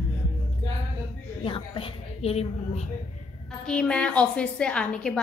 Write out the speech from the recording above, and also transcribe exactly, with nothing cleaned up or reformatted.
यहाँ पे ये रही मम्मी। बाकी मैं ऑफिस से आने के बाद।